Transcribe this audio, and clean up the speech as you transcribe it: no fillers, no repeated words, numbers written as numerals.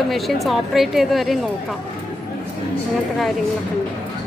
Machines operate ചെയ്ത് വരെ നോക്കാം. അങ്ങനത്തെ കാര്യങ്ങളൊക്കെ ഉണ്ട്.